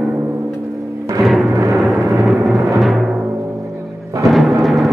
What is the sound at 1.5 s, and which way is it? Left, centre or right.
Timpani, right.